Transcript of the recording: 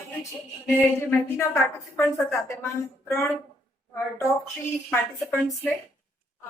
છે અને જે મહેંદીના પાર્ટિસિપન્ટ્સ હતા તેમાં ત્રણ ટોપ થ્રી પાર્ટિસિપન્ટ્સને.